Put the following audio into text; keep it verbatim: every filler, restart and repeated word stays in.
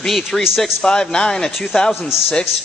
B three six five nine, a two thousand six.